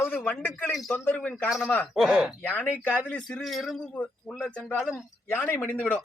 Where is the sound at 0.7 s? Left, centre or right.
Centre.